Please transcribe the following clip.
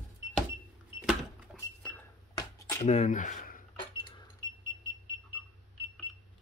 And then